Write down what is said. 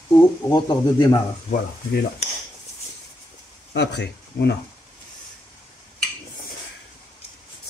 Ou rotor de démarrage. Voilà, il est là. Après, on a.